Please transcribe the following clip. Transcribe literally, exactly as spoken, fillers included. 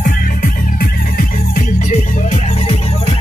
D J.